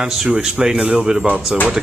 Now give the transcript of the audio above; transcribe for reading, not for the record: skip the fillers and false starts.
To explain a little bit about what the